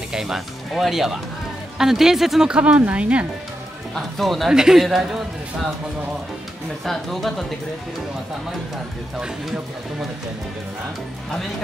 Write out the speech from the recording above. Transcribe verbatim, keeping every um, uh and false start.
買います。終わりやわ。あの伝説のカバンないね。あ、そう、なんかトレーダージョーンズでさ、この今さ動画撮ってくれてるのはさ、マギさんっていうさ、ニューヨークの友達やねんけどな、アメリカ。